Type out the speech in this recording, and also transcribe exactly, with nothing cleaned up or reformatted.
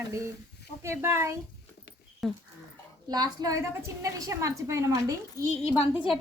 అండి. Okay, bye. లాస్ట్లో అయితే ఒక చిన్న విషయం మర్చిపోయినామండి. ఈ ఈ బంతి చెట్టు.